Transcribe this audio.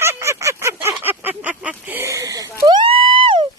Woo!